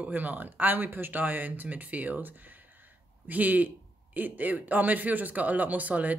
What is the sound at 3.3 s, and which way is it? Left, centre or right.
Speech, right.